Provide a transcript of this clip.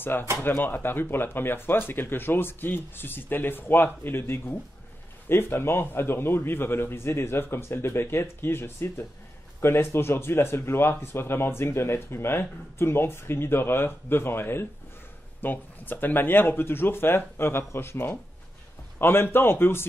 Ça a vraiment apparu pour la première fois, c'est quelque chose qui suscitait l'effroi et le dégoût. Et finalement, Adorno, lui, va valoriser des œuvres comme celle de Beckett qui, je cite, connaissent aujourd'hui la seule gloire qui soit vraiment digne d'un être humain. Tout le monde frémit d'horreur devant elle. Donc, d'une certaine manière, on peut toujours faire un rapprochement. En même temps, on peut aussi